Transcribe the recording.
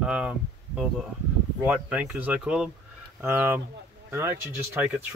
Or the right bank as they call them. And I actually just take it through.